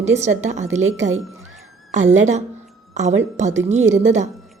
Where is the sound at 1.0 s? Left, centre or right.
Right.